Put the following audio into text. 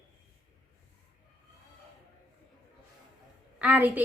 આ રીતે.